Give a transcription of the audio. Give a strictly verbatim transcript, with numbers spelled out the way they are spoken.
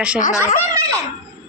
Watermelon.